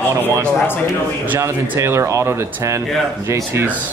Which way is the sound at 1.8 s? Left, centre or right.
Right.